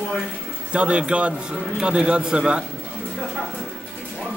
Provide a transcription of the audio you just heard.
Quand des gods se battent.